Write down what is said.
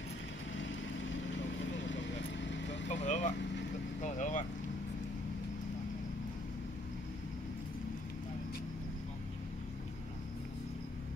头发，头发。